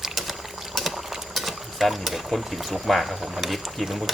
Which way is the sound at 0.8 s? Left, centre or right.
Centre.